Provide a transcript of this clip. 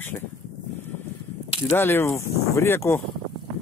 Кидали в реку.